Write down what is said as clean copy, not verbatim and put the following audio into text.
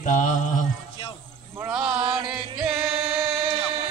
Ta.